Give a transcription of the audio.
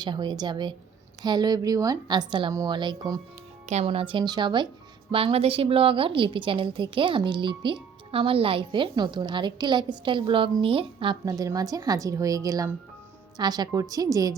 হয়ে যাবে। Hello everyone, আসসালামু আলাইকুম। কেমন আছেন সবাই? বাংলাদেশি ব্লগার লিপি চ্যানেল থেকে আমি লিপি আমার লাইফের নতুন আরেকটি লাইফস্টাইল ব্লগ নিয়ে আপনাদের মাঝে হাজির হয়ে গেলাম। আশা করছি যে